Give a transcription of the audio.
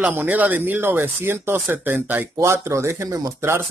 La moneda de 1974, déjenme mostrar.